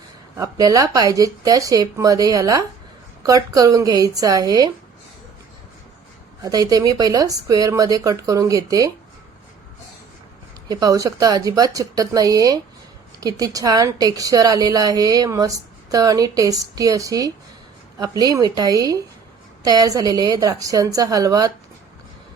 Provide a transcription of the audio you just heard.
आपल्याला पाहिजे त्या शेपमध्ये ह्याला कट करून घ्यायचं आहे. आता इथे मी पहिलं स्क्वेअरमध्ये कट करून घेते. हे पाहू शकता, अजिबात चिकटत नाहीये. किती छान टेक्स्चर आलेलं आहे. मस्त आणि टेस्टी अशी आपली मिठाई तयार झालेली आहे. द्राक्षांचा हलवा.